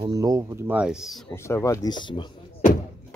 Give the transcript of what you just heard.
Novo demais, conservadíssima.